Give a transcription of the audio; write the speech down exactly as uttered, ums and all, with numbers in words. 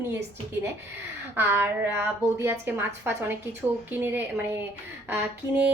নিয়ে এসেছি কিনে। আর বৌদি আজকে মাছ ফাছ অনেক কিছু কিনে মানে কিনে।